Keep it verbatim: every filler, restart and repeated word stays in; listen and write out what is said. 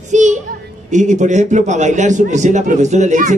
Sí. Y, y por ejemplo, para bailar, su merced, la profesora le dice